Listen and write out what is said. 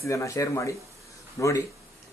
ಇದನ್ನು ಶೇರ್ ಮಾಡಿ ನೋಡಿ.